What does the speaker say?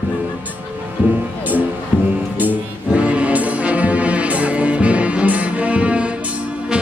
(no speech)